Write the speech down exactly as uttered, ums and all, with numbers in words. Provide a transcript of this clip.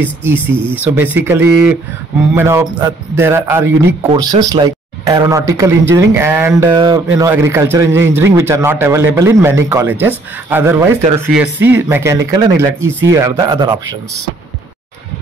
Is E C E. So basically, you know, uh, there are, are unique courses like aeronautical engineering and uh, you know agricultural engineering, which are not available in many colleges. Otherwise, there are C S C, mechanical and E C E are the other options.